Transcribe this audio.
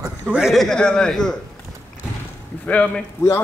Straight into LA. You feel me? We out.